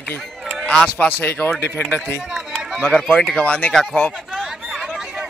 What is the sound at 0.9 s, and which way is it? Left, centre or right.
Speech, left.